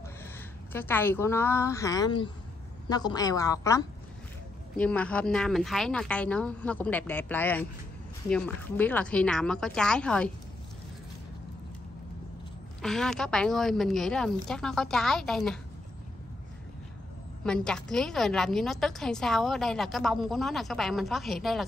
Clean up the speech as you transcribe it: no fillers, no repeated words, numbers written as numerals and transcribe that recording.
Cái cây của nó hả, nó cũng èo ọt lắm. Nhưng mà hôm nay mình thấy nó cây nó cũng đẹp đẹp lại rồi. Nhưng mà không biết là khi nào mới có trái thôi. À các bạn ơi, mình nghĩ là chắc nó có trái đây nè. Mình chặt riết rồi làm như nó tức hay sao á. Đây là cái bông của nó nè các bạn, mình phát hiện đây là.